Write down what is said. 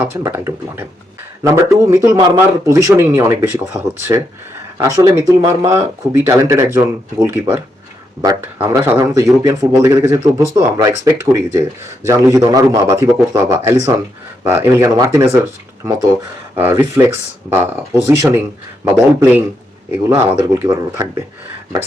ভাবছেন, but I don't want him. Number 2, Mitul মারমার positioning নিয়ে অনেক বেশি কথা হচ্ছে। আসলে মিতুল মার্মা খুবই ট্যালেন্টেড একজন গোলকিপার, বাট আমরা সাধারণত ইউরোপিয়ান ফুটবল দেখে দেখে যেহেতু অভ্যস্ত, আমরা এক্সপেক্ট করি যে জানলুইজি দোনারুমা বা থিবো কোর্তোয়া বা অ্যালিসন বা এমিলিয়ানো মার্টিনেসের মতো রিফ্লেক্স বা পজিশনিং বা বল প্লেয়িং এগুলো আমাদের গোলকিপারেরও থাকবে। বাট